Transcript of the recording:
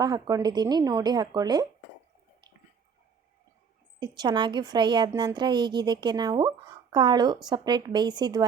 ಹಾಕ್ಕೊಂಡಿದ್ದೀನಿ, ನೋಡಿ ಹಾಕ್ಕೊಳ್ಳಿ. ಇದು ಚೆನ್ನಾಗಿ ಫ್ರೈ ಆದ ನಂತರ ಈಗ ಇದಕ್ಕೆ ನಾವು ಕಾಳು ಸಪ್ರೇಟ್ ಬೇಯಿಸಿದ್ವಲ್ಲ.